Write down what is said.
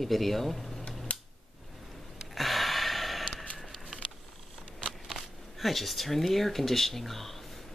Video. I just turned the air conditioning off.